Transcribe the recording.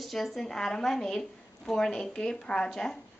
Just an atom I made for an 8th grade project.